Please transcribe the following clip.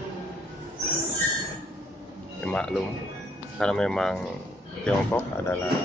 Ya, maklum, karena memang Tiongkok adalah